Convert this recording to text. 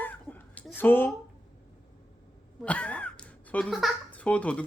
소 뭐였더라? 소도둑.